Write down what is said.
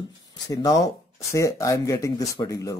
Say now, say I am getting this particular.